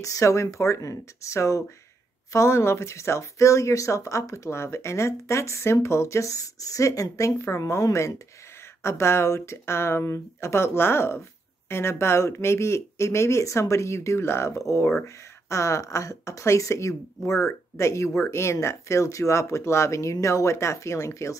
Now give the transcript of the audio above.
It's so important. So fall in love with yourself, fill yourself up with love. And that's simple. Just sit and think for a moment about love and about maybe it's somebody you do love, or a place that you were in that filled you up with love, and you know what that feeling feels.